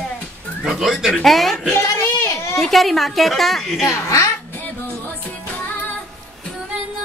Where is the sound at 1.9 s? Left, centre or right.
Left.